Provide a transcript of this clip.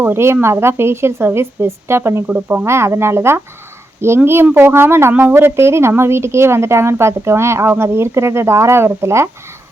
ஒரே மாதிரி தான் ஃபேஷியல் சர்வீஸ் பெஸ்ட்டாக பண்ணி கொடுப்போங்க. அதனால தான் எங்கேயும் போகாமல் நம்ம ஊரை தேடி நம்ம வீட்டுக்கே வந்துட்டாங்கன்னு பார்த்துக்கோங்க. அவங்க அது இருக்கிறது தாராபுரத்தில்.